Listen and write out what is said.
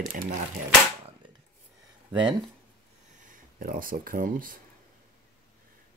And not have it bonded. Then it also comes